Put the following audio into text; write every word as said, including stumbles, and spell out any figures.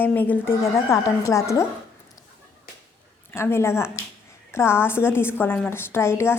మిగులుతాయి కదా కాటన్ క్లాత్లు, అవి ఇలాగా క్రాస్గా తీసుకోవాలన్నమాట. స్ట్రైట్గా.